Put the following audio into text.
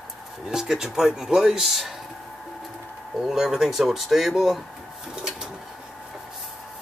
You just get your pipe in place, hold everything so it's stable.